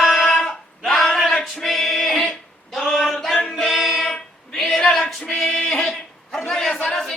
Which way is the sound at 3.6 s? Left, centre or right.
Centre.